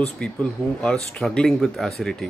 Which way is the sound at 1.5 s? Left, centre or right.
Centre.